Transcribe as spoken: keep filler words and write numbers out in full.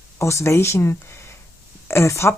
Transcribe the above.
Aus welchen äh, Farb